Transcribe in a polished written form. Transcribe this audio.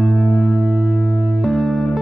(no speech)